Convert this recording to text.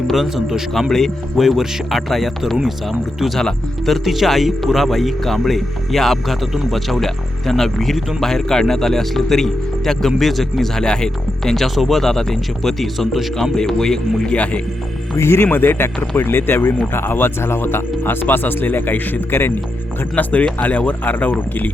सिमरन संतोष कांबळे वय वर्ष 18 या तरुणीचा मृत्यू झाला, तर तिची आई पुराबाई कांबळे या अपघातातून बचावल्या. त्यांना विहिरीतून बाहेर काढण्यात आले असले तरी त्या गंभीर जखमी झाल्या आहेत. त्यांच्यासोबत आता त्यांचे पती संतोष कांबळे व एक मुलगी आहे. विहिरीमध्ये ट्रॅक्टर पडले त्यावेळी मोठा आवाज झाला होता. आसपास असलेल्या काही शेतकऱ्यांनी घटनास्थळी आल्यावर आरडाओरड केली.